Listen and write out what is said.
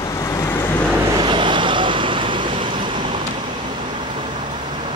(no speech)